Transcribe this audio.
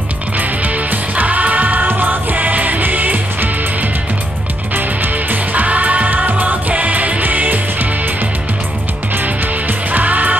I want candy. I want candy.